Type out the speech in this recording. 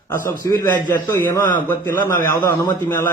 ಅದು ಸ್ವಲ್ಪ ಸಿವಿಲ್ ವ್ಯಾಜ್ಯ ಇತ್ತು, ಏನೋ ಗೊತ್ತಿಲ್ಲ, ನಾವು ಯಾವ್ದೋ ಅನುಮತಿ ಮೇಲೆ.